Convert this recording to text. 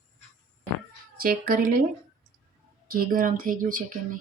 Check કરી લઈએ ઘી ગરમ થઈ ગયું છે કે નહીં.